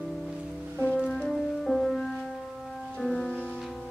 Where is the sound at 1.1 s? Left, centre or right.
Centre.